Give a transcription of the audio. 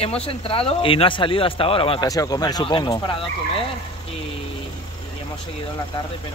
Hemos entrado. Y no has salido hasta ahora. Bueno, te has ido a comer, supongo. Hemos parado a comer y hemos seguido en la tarde, pero.